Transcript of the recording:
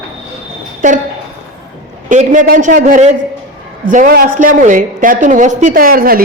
तर एकमेकांच्या घरे जवळ असल्यामुळे त्यातून वस्ती तयार झाली.